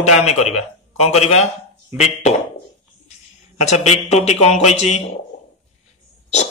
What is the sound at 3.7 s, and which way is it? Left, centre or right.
A man's voice, left.